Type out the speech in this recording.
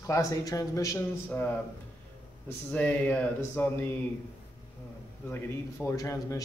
Class 8 transmissions. This is on the like an Eaton Fuller transmission.